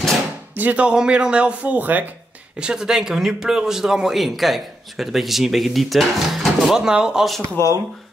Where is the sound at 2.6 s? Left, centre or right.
Centre.